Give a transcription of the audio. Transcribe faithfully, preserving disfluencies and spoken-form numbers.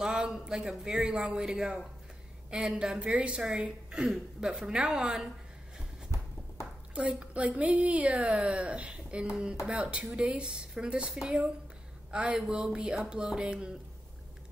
Long, like a very long way to go. And I'm very sorry, but from now on, like, like maybe uh, in about two days from this video, I will be uploading.